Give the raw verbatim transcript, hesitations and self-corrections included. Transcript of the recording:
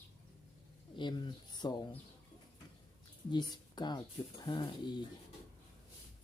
เอ็ม สอง ยี่สิบเก้าจุดห้า อี.